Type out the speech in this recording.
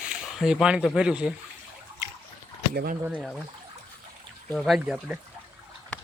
હજી પાણી તો ભર્યું છે એટલે વાંધો નહીં આવે. તો ભાગીએ આપણે.